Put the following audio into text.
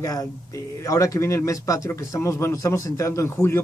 Ahora que viene el mes patrio, que estamos entrando en julio.